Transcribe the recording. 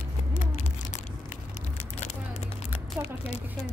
Csak a kis.